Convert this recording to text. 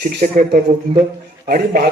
शिक्षकेतर वृंद आणि.